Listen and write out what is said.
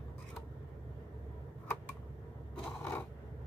(no speech)